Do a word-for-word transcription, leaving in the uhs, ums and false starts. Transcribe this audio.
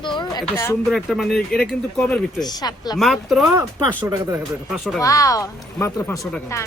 এটা সুন্দর একটা, মানে এটা কিন্তু কমের ভিতরে। শাপলা। মাত্র পাঁচশো টাকাতে রাখা যাবে, পাঁচশো টাকা। ওয়াও। মাত্র পাঁচশো টাকা।